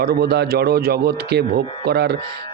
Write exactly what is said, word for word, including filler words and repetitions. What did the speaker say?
সর্বদা জড় জগৎকে ভোগ করার।